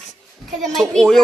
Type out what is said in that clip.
Because it might be oil.